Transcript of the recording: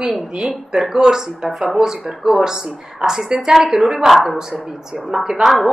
Quindi percorsi, per famosi percorsi assistenziali che non riguardano un servizio, ma che vanno